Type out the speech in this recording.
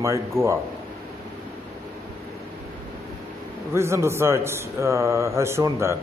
Might go up. Recent research has shown that.